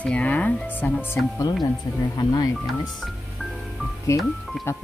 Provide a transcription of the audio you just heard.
Ya, sangat simple dan sederhana ya guys. Oke, kita.